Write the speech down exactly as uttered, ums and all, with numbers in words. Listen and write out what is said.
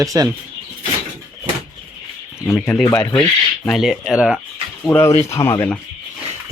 দেখছেন, আমি এখান থেকে বাইর হই, নাইলে এরা উড়াউড়ি থামাবে না।